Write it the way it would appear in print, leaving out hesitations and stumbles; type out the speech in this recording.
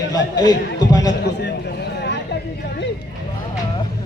ल ए, तू पाण्यात कूद.